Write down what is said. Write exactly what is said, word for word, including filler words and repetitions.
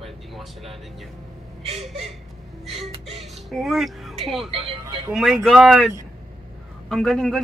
Hindi mo kasalanan yun. Uy! Oh, oh my God! Ang galing-galing.